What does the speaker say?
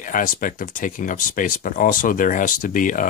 aspect of taking up space, but also there has to be